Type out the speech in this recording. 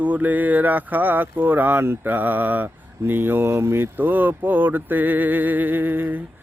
তুলে রাখা কোরআনটা নিয়মিত পড়তে।